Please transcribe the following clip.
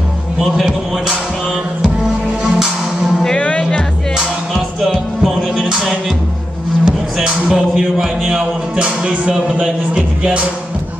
OnePeckOfMore.com. Do it, Justin. My stuff, Pony Up Entertainment. You know what I'm saying? We're both here right now. I want to thank Lisa for letting us get together.